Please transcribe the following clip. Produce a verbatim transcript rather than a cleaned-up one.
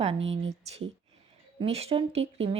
বানিয়ে নিচ্ছি। মিশ্রণটি ক্রিমের।